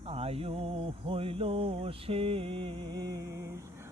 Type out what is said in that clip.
আয়ু হইল শেষ।